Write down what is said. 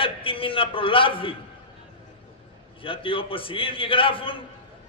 Έτοιμη να προλάβει. Γιατί όπως οι ίδιοι γράφουν,